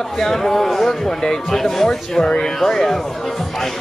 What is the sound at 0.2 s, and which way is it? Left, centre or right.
Speech, centre.